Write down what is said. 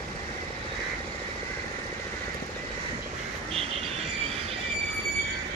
(no speech)